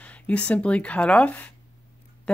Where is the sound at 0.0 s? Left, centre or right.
Centre.